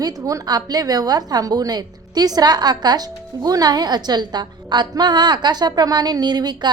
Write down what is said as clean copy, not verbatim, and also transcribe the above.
होऊन आपले व्यवहार थांबवू नयेत. तिसरा आकाश, गुण आहे अचलता. आत्मा हा आकाशाप्रमाणे निर्विकार.